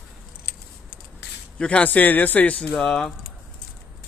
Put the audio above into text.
You can see this is the